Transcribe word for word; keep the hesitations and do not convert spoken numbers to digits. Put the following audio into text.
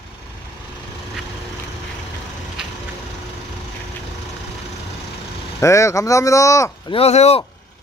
네, 감사합니다. 안녕하세요.